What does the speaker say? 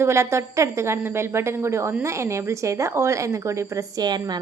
അതുപോലെ തൊട്ടടുത്ത് കാണുന്ന ബെൽ ബട്ടൺ കൂടി ഒന്ന് എനേബിൾ ചെയ്ത് ഓൾ എന്ന് കൂടി പ്രസ് ചെയ്യാൻ.